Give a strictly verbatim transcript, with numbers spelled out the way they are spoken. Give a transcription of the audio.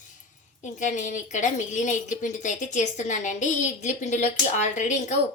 ఇంకా నేను ఇక్కడ మిగిలిన ఇడ్లీ పిండితో అయితే చేస్తున్నానండి. ఈ ఇడ్లీ పిండిలోకి ఆల్రెడీ ఇంకా.